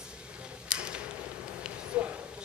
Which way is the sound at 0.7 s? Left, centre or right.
Right.